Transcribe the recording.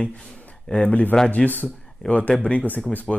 Me livrar disso. Eu até brinco assim com minha esposa.